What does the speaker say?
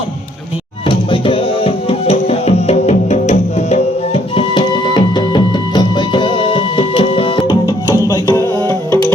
(no speech)